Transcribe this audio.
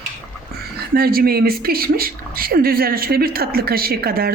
Mercimeğimiz pişmiş. Şimdi üzerine şöyle bir tatlı kaşığı kadar.